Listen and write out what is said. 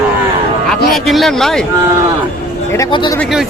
আপনারা কিনলেন ভাই? এটা কত বিক্রি হয়েছে?